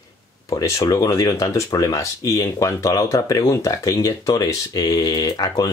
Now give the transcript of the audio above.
Por eso luego no dieron tantos problemas. Y en cuanto a la otra pregunta, ¿qué inyectores